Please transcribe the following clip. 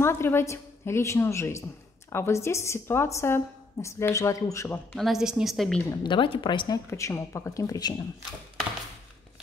Рассматривать личную жизнь. А вот здесь ситуация оставляет желать лучшего. Она здесь нестабильна. Давайте прояснять почему, по каким причинам.